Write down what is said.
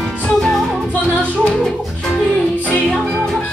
Словно жук и сияла.